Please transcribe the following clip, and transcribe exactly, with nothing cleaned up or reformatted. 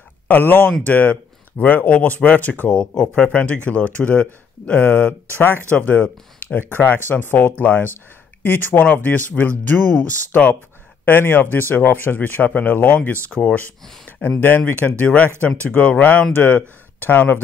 Along the almost vertical or perpendicular to the uh, tract of the uh, cracks and fault lines. Each one of these will do stop any of these eruptions which happen along its course, and then we can direct them to go around the town of